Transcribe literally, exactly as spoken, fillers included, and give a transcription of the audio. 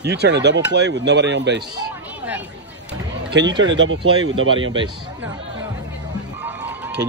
You turn a double play with nobody on base? No. Can you turn a double play with nobody on base? No. No. Can